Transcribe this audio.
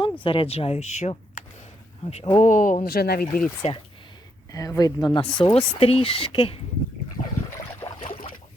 Заряджаю, що. О, он вже навіть, дивіться, видно насос трішки.